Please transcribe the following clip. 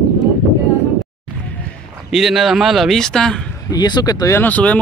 Miren nada más la vista. Y eso que todavía no subimos.